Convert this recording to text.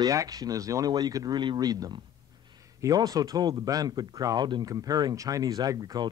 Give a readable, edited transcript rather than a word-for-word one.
Reaction is the only way you could really read them. He also told the banquet crowd in comparing Chinese agriculture.